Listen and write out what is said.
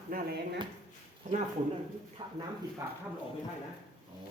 หน้าแล้งนะถ้าหน้าฝนน่ะถ้าน้ำติดปากถ้ำมันออกไม่ได้นะ